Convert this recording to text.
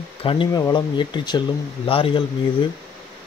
கனிம வளம் ஏற்றிச் செல்லும் லாரிகள் மீது.